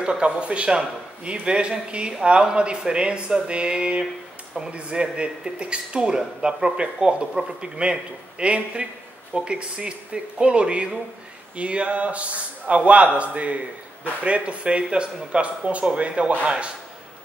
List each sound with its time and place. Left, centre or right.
0.0 s speech: right